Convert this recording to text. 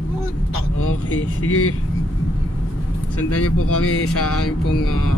Okay, sige. Sundan niyo po kami sa aming pong